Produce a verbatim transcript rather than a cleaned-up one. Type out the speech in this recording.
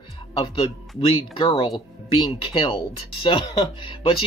of the lead girl being killed. So, but she